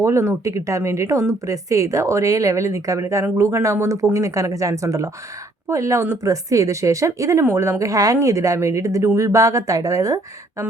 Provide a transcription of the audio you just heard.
ഒന്ന് ഒട്ടി കിട്ടാൻ വേണ്ടിയിട്ട് ഒന്ന് പ്രസ് ചെയ്ത് ഒരേ ലെവലിൽ നിൽക്കാൻ വേണ്ടി, കാരണം ഗ്ലൂ ഗണ്ണാകുമ്പോൾ ഒന്ന് പൊങ്ങി നിൽക്കാനൊക്കെ ചാൻസ് ഉണ്ടല്ലോ. അപ്പോൾ എല്ലാം ഒന്ന് പ്രസ് ചെയ്ത ശേഷം ഇതിന് മുകളിൽ നമുക്ക് ഹാങ് ചെയ്തിടാൻ വേണ്ടിയിട്ട് ഇതിന്റെ ഉൾഭാഗത്തായിട്ട്, അതായത്.